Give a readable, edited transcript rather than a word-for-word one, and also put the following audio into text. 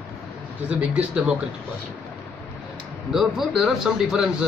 It is the biggest democratic party. Therefore, there are some differences.